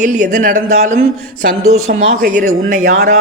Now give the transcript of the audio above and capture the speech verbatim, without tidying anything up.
எது நடந்தாலும் சந்தோஷமாக இரு. உன்னை யாரா.